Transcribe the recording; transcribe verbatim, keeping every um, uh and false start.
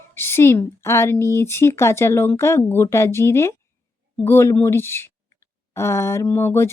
শিম, আর নিয়েছি কাঁচা লঙ্কা, গোটা জিরে, গোলমরিচ আর মগজ।